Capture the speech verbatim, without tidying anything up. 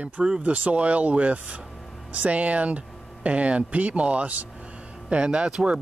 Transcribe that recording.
Improve the soil with sand and peat moss, and that's where